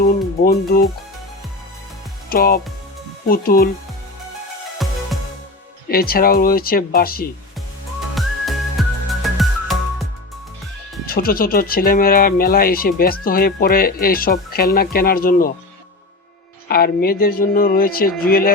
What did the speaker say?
বন্দুক, টপ, পুতুল, এছাড়াও রয়েছে বাঁশি। ছোট ছোট ছেলেমেয়েরা মেলায় এসে ব্যস্ত হয়ে পড়ে এইসব খেলনা কেনার জন্য। আর মেয়েদের জন্য রয়েছে জুয়েলারি।